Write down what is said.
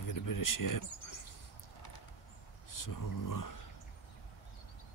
Give it a bit of shape. So.